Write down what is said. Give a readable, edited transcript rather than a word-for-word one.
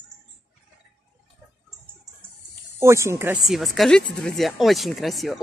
Очень красиво, скажите, друзья, очень красиво.